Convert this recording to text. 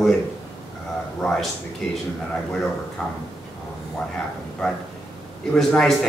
Would rise to the occasion, that I would overcome what happened. But it was nice to